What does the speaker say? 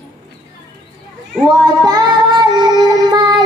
وترى.